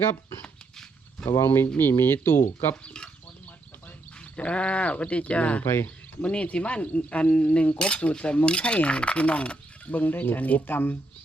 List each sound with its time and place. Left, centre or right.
1.4 s speech: left
1.8 s speech: left
2.8 s speech: left
4.4 s speech: left
5.6 s speech: left
6.2 s speech: left
9.9 s speech: left